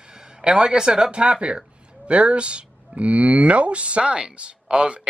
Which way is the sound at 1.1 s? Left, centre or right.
Right.